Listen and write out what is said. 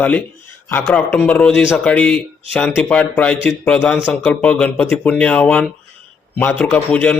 आली. 11 ऑक्टोबर रोजी सकाळी शांतिपाठ, प्रायचित, प्रधान संकल्प, गणपती पुण्य आव्हान, मातृका पूजन.